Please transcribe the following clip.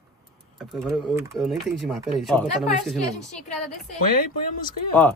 É porque agora eu não entendi mais. Peraí, deixa eu botar na música de novo. Que a gente tinha criado a DC. Põe aí, põe a música aí. Ó.